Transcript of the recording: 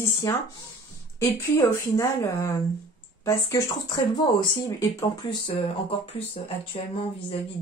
Et puis au final, parce que je trouve très beau aussi, et en plus, encore plus actuellement vis-à-vis.